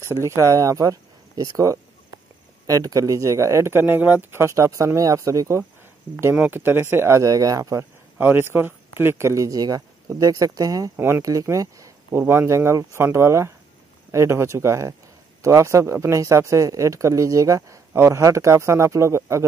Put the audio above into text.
लिख रहा है यहाँ पर, इसको ऐड कर लीजिएगा। ऐड करने के बाद फर्स्ट ऑप्शन में आप सभी को डेमो की तरह से आ जाएगा यहाँ पर, और इसको क्लिक कर लीजिएगा। तो देख सकते हैं वन क्लिक में उर्बान जंगल फॉन्ट वाला ऐड हो चुका है। तो आप सब अपने हिसाब से ऐड कर लीजिएगा। और हर्ट का ऑप्शन आप लोग अगर